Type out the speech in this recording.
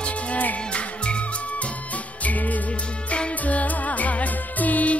只等歌儿。